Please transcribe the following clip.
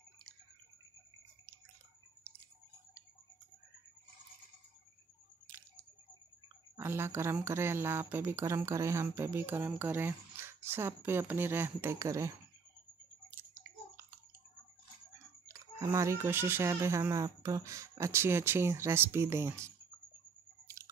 अल्लाह करम करे, अल्लाह आप पे भी करम करे, हम पे भी करम करे, सब पे अपनी रहमतें करे। हमारी कोशिश है भी हम आपको अच्छी अच्छी रेसिपी दें।